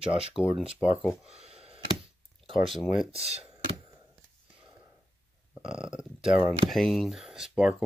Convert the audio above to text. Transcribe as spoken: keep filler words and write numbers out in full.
Josh Gordon, Sparkle. Carson Wentz. Uh, Daron Payne, Sparkle.